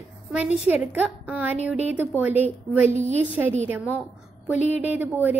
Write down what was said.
മനുഷ്യർക്ക് ആനയുടേതുപോലെ വലിയ ശരീരമോ പുലിയുടേതുപോലെ.